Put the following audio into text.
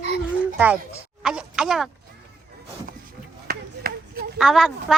Right. ஐயா ஐயா வாங்க. வாங்க.